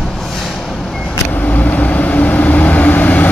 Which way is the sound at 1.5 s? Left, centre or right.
Left.